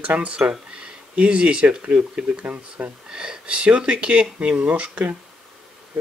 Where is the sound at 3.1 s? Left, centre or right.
Right.